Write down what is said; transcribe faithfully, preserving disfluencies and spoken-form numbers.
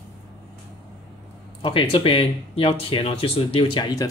OK，这边要填哦，就是六加一的。